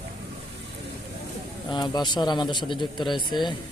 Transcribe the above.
বাসার আমাদের সাথে যুক্ত রয়েছে।